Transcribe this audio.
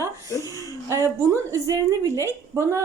Bunun üzerine bile bana.